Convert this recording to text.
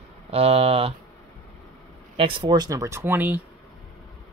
X-Force number 20.